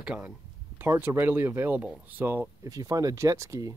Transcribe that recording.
On. Parts are readily available. So if you find a jet ski